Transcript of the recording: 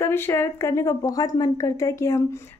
कभी शरारत करने का बहुत मन करता है कि हम।